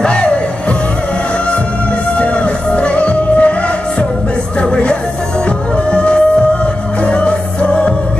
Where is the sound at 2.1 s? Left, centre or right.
Left.